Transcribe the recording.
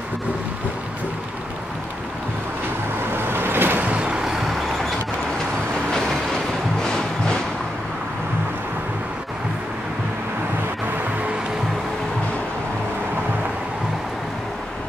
(no speech)